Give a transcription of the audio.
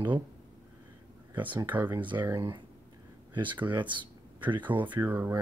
Got some carvings there, and basically that's pretty cool if you were wearing.